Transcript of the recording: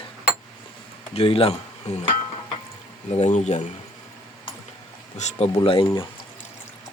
Joy lang. Yun, oh. Lagay nyo dyan. Tapos pabulain nyo.